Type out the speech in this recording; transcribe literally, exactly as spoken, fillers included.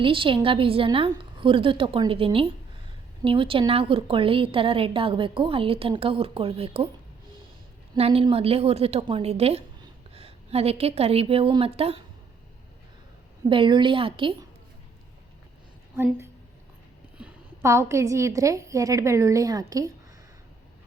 ಇಲ್ಲಿ ಶೇಂಗಾ ಬೀಜನ ಹುರಿದು ತೊಗೊಂಡಿದ್ದೀನಿ. ನೀವು ಚೆನ್ನಾಗಿ ಹುರ್ಕೊಳ್ಳಿ, ಈ ಥರ ರೆಡ್ ಆಗಬೇಕು, ಅಲ್ಲಿ ತನಕ ಹುರ್ಕೊಳ್ಬೇಕು. ನಾನಿಲ್ಲಿ ಮೊದಲೇ ಹುರಿದು ತೊಗೊಂಡಿದ್ದೆ. ಅದಕ್ಕೆ ಕರಿಬೇವು ಮತ್ತು ಬೆಳ್ಳುಳ್ಳಿ ಹಾಕಿ, ಒಂದು ಪಾವು ಕೆ ಜಿ ಇದ್ದರೆ ಎರಡು ಬೆಳ್ಳುಳ್ಳಿ ಹಾಕಿ.